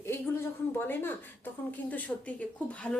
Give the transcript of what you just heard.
এইগুলো যখন বলে না, তখন কিন্তু সত্যি খুব ভালো।